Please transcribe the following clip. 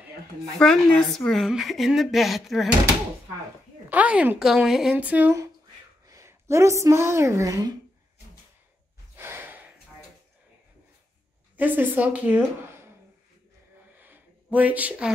From this room in the bathroom, I am going into a little smaller room. This is so cute. Which